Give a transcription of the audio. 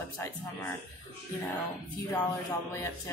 Websites. Some are, you know, a few dollars all the way up to